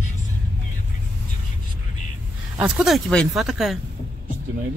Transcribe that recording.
Откуда у тебя инфа такая? Что найду?